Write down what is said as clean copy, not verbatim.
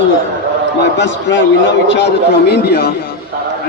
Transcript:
My best friend, we know each other from India.